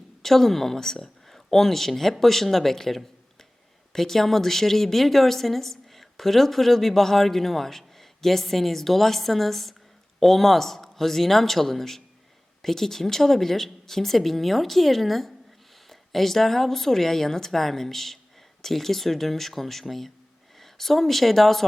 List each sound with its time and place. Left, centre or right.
0.2 s a woman's voice: centre